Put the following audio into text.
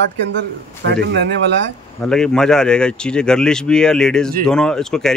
के अंदर पैटर्न रहने वाला है, मतलब कि मजा आ जाएगा। चीज़ें गर्लिश भी है, लेडीज दोनों इसको कैरी।